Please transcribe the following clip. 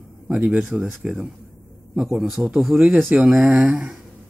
まあ、リベルソですけれども。まあ、これも相当古いですよね。